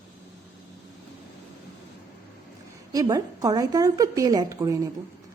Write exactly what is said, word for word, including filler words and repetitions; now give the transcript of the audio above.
এবার কড়াইতে আর একটু তেল অ্যাড করে নেব।